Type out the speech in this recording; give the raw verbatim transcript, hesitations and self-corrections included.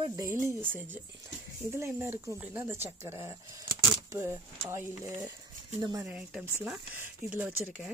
Daily usage. இதில் என்ன இருக்கும் அப்படின்னா அந்த சர்க்கரை, உப்பு, ஆயிலு இந்த மாதிரி ஐட்டம்ஸ்லாம் இதில் வச்சுருக்கேன்.